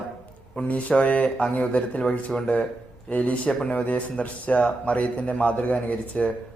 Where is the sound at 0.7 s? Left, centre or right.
Left.